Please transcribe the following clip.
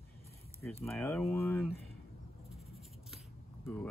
Here's my other one. Ooh,